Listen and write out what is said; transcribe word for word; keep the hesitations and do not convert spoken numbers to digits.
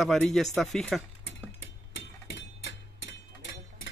Varilla está fija.